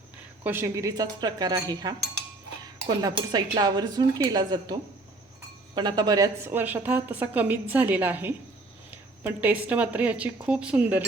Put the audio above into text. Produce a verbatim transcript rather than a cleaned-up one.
कोशिंबिरीचाच प्रकार आहे हा. कोल्हापूर साईडला आवर्जून केला जातो, पण आता बऱ्याच वर्षात हा तसा कमीच झालेला आहे, पण टेस्ट मात्र ह्याची खूप सुंदर.